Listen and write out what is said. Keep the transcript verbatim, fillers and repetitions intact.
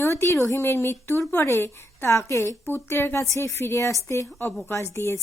নিয়তি রহিমের মৃত্যুর পরে তাকে পুত্রের কাছে ফিরে আসতে অবকাশ দিয়েছে।